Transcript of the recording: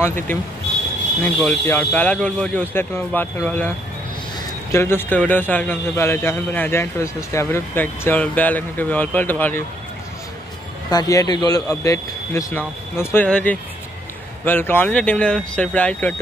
कौन सी टीम ने गोल किया और पहला गोल वो जो उससे टीम बात करने वाला है। चलो दोस्तों, वीडियो स्टार्ट करने से पहले चैनल पर आ जाए तो सब्सक्राइब लाइक और बेल आइकन के भी ऑल पर दबा दीजिए ताकि ये गोल अपडेट मिस ना हो। दोस्तों जैसे कि वेल कौन सी टीम ने सरप्राइज करते।